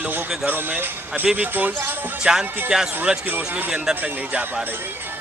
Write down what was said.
लोगों के घरों में अभी भी कोई चांद की क्या सूरज की रोशनी भी अंदर तक नहीं जा पा रही।